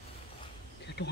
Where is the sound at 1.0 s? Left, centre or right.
Left.